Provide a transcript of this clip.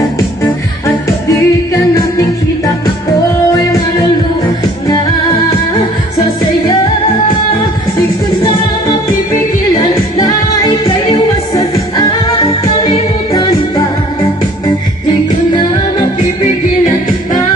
At pag di ka nakikita, ako ay malulung na sa saya. Di ko na mapipigilan na ika'y iwasan at kalimutan pa. Di ko na mapipigilan pa.